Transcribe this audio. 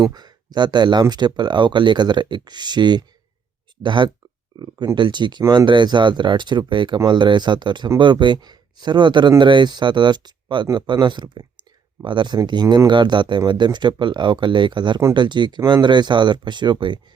जात आहे लांब स्टेपल अवकाली 1110 क्विंटलची, किमान दर आहे 6800 रुपये, कमाल दर आहे 7100 रुपये, सर्वसाधारण दर आहे 7050 रुपये. बाजार समिती हिंगणघाट जात आहे मध्यम स्टेपल अवकाली 1000 क्विंटलची, किमान दर आहे 6500 रुपये.